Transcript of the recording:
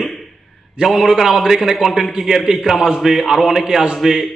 যেমন মনে করেন আমাদের এখানে কন্টেন্ট কিং এর ইকরাম আসবে, আরও অনেকে আসবে।